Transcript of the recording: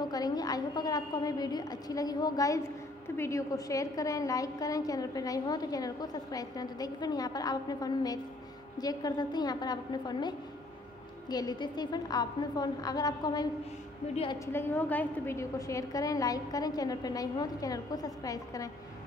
करेंगे। I hope अगर आपको हमारी वीडियो अच्छी लगी हो गाइज तो वीडियो को शेयर करें, लाइक करें, चैनल पर नए हो तो चैनल को सब्सक्राइब करें। तो देखिए फ्रेंड, यहाँ पर आप अपने फ़ोन में मैसेज चेक कर सकते हैं, यहाँ पर आप अपने फ़ोन में गैलरी। तो इससे फ्रेंड आप अपने फ़ोन, अगर आपको हमारी वीडियो अच्छी लगी हो गाइस तो वीडियो को शेयर करें, लाइक करें, चैनल पर नए हो तो चैनल को सब्सक्राइब करें।